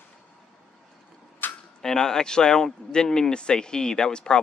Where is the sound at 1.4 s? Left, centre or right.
Left.